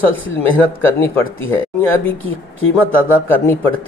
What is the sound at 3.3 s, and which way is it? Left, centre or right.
Speech, centre.